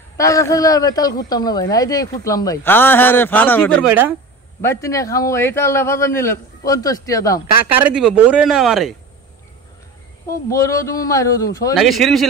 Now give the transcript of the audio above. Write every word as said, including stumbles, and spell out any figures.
তাল গাছ থাকলে আর ভাই তাল খুঁটতাম না ভাই, নাই দিয়ে খুঁটলাম ভাই। হ্যাঁ হ্যাঁ রে, ফাটা কি করবে এটা? ভাই তিনি খামো ভাই, এই তালটা বাজার নিলে পঞ্চাশ টাকা দাম। কারে দিব, বউরে না মারে? ও বড় দুম মারো দুম সবাই নাকি শিরিন।